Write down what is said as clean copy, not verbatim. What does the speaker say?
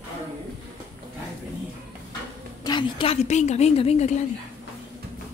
Gladys, Gladys, venga, venga, venga, Gladys.